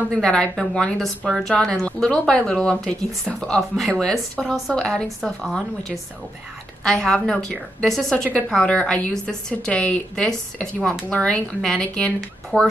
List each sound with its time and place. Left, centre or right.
0.1 s a woman's voice: centre